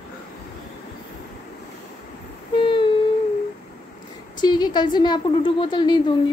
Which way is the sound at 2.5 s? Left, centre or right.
Centre.